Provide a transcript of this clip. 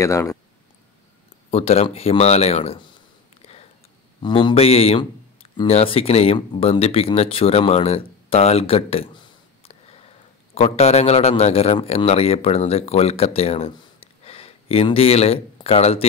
ഏതാണ്? ഉത്തരം ഹിമാലയമാണ്. മുംബൈയെയും നാസിക്കിനെയും ബന്ധിപ്പിക്കുന്ന ചുരമാണ് താൽഘട്ട്. കൊട്ടാരങ്ങളുടെ നഗരം എന്നറിയപ്പെടുന്നത് കൊൽക്കത്തയാണ്. ഇന്ത്യയിലെ കടൽ